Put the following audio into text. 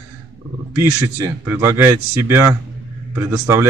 Пишите, предлагаете себя, предоставляете.